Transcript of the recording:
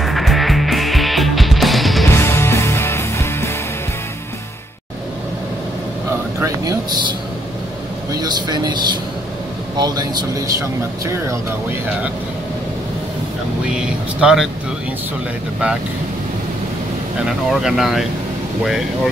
Great news. We just finished all the insulation material that we had, and we started to insulate the back in an organized way.